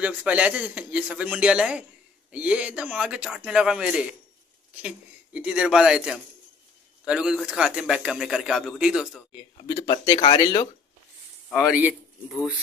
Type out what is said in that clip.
जब पहले आए थे, ये सफ़ेद मुंडी वाला है, ये एकदम आगे चाटने लगा मेरे। इतनी देर बाद आए थे हम। तो लोग कुछ खाते हैं बैक कैमरे करके आप लोग, ठीक दोस्तों। ये अभी तो पत्ते खा रहे हैं लोग और ये भूसी।